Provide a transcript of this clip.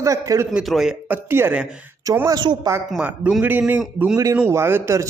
બધા ખેડૂત મિત્રોએ અત્યારે ચોમાસું પાકમાં ડુંગળીનું વાવેતર.